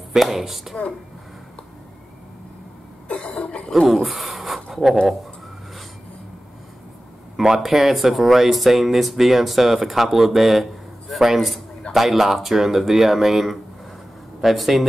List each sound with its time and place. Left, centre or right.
0.1 s speech: centre
3.1 s cough: left
3.8 s speech: centre
7.3 s speech: centre